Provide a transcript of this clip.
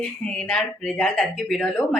এনার রেজাল্ট আজকে বেরোলো।